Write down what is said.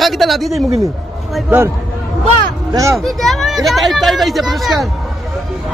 কিতা লাদি যাইমু কিনি? ধর। দেখাও। এটা তাই পাইছে পুরস্কার।